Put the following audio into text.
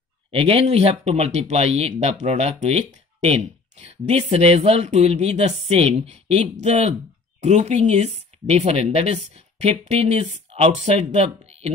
Again we have to multiply the product with 10. This result will be the same if the grouping is different. That is, 15 is outside the